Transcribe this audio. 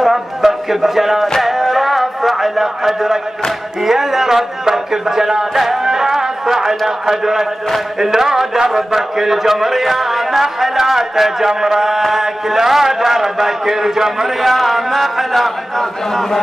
ربك بجلاله رافع لقدرك، يا ربك بجلاله رافع لقدرك، لو دربك الجمر يا محلات جمرك، لو دربك الجمر يا محلات.